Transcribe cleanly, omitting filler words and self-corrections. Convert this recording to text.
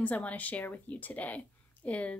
Things I want to share with you today is